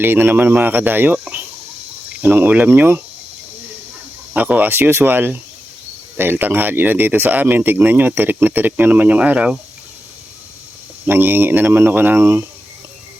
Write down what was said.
Na naman mga kadayo. Anong ulam nyo? Ako as usual, dahil tanghali na dito sa amin, tignan nyo, tirik na tirik na naman yung araw. Nanghihingi na naman ako ng